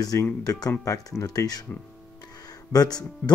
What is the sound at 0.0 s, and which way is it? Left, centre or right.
Speech, left.